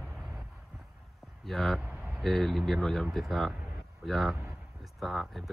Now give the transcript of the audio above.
Ya el invierno ya empieza, ya está empezando.